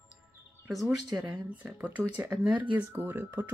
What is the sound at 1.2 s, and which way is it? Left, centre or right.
Speech, centre.